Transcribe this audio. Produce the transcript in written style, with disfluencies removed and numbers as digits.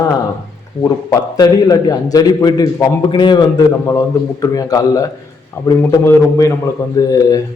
ஒரு 10 அடி இல்லாட்டி 5 அடி போயிட்டு வம்புக்குனே வந்து நம்மளை வந்து முட்டுருவான் காலில். அப்படி முட்டும் போது ரொம்ப நம்மளுக்கு வந்து.